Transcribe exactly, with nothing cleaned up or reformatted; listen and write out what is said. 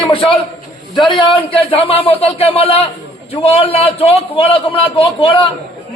મશાલ જરિયાન કે જામા મોતલ કે માલા જુવાલના ચોક વાળા ગમણા ગોખ વાળા.